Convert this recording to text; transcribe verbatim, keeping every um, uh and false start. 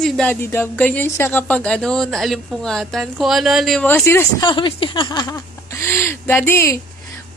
Si Daddy Dab, ganyan siya kapag ano, naalimpungatan. Kung ano-ano yung mga sinasabi niya. Daddy!